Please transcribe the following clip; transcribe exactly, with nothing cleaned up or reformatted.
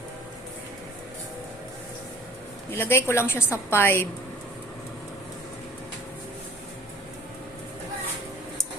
Nilagay ko lang siya sa five.